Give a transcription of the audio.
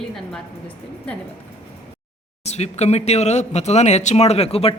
ನಾನು ಮಾತು ಮುಗಿಸ್ತೀನಿ. ಧನ್ಯವಾದ. ಸ್ವೀಪ್ ಕಮಿಟಿಯವರು ಮತದಾನ ಹೆಚ್ಚು ಮಾಡಬೇಕು, ಬಟ್.